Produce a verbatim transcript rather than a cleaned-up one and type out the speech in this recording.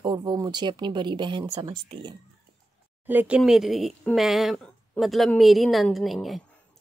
और वो मुझे अपनी बड़ी बहन समझती है। लेकिन मेरी मैं मतलब मेरी नंद नहीं है।